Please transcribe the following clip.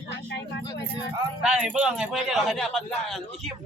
ได้เบื้องไงเพื่อที่เราให้ได้ปั้นได้อีก